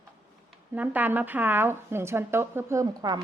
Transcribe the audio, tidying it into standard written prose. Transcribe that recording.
น้ำตาลมะพร้าว 1 ช้อนโต๊ะเพื่อเพิ่มความ